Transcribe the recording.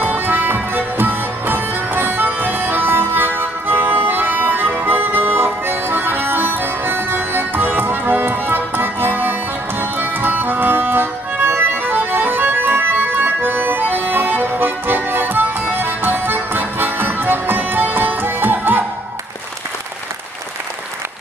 (no speech)